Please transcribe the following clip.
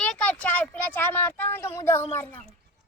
એક જ ચાર, પેલા ચાર મારતા હોય ને તો હું 10 મારી નાખું.